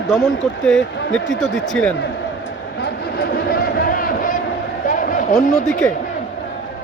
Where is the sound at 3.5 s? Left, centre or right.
Left.